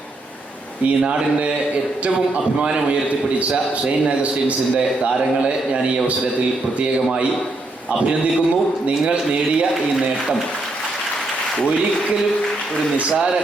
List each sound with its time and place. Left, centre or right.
0.9 s speech: right
3.8 s a man's voice: right
9.0 s speech: right